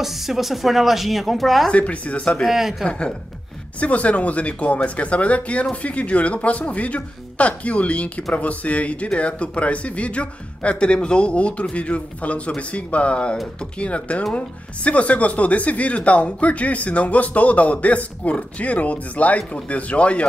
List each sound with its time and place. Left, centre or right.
0.0 s speech: centre
1.7 s speech: left
2.4 s speech: centre
2.8 s speech: left
3.8 s speech: left